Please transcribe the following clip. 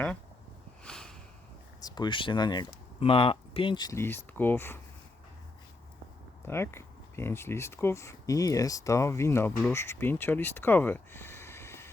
Spójrzcie na niego. Ma 5 listków. Tak? 5 listków i jest to winobluszcz pięciolistkowy.